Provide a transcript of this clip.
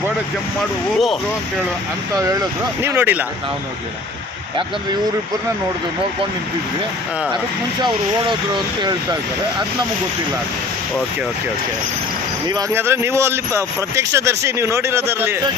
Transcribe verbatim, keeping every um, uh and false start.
ಗೋಡೆ ಜಂಪ್ ಮಾಡಿ ಓಡಿದ್ರು ಅಂತ ಹೇಳು ಅಂತ ಹೇಳಿದ್ರು. ನೀವು ನೋಡಿಲ್ಲ? ನಾವು ನೋಡ್ಲಿಲ್ಲ. ಯಾಕಂದ್ರೆ ಇವ್ರಿಬ್ಬರನ್ನ ನೋಡಿದ್ವಿ, ನೋಡ್ಕೊಂಡು ನಿಂತಿದ್ವಿ. ಹಾ. ಅದಕ್ಕೆ ಮುಂಚೆ ಅವ್ರು ಓಡೋದ್ರು ಅಂತ ಹೇಳ್ತಾ ಇದ್ದಾರೆ, ಅದು ನಮಗೆ ಗೊತ್ತಿಲ್ಲ ಅದು. Okay okay okay ನೀವು ಹಂಗಾದ್ರೆ ನೀವು ಅಲ್ಲಿ ಪ- ಪ್ರತ್ಯಕ್ಷದರ್ಶಿ, ನೀವು ನೋಡಿರೋದ್ರಲ್ಲಿ.